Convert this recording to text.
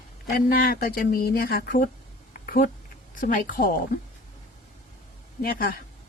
ด้านหน้าก็จะมีเนี่ยค่ะ ครุฑสมัยขอม เนี่ยค่ะ